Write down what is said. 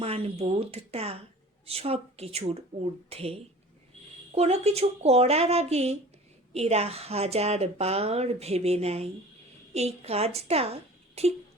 মানবোধটা সব কিছুর ঊর্ধ্বে। কোনো কিছু করার আগে এরা হাজার বার ভেবে নেয় এই কাজটা ঠিক।